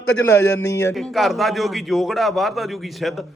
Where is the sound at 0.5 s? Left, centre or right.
Centre.